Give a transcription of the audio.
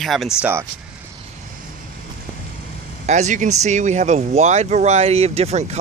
Have in stock. As you can see, we have a wide variety of different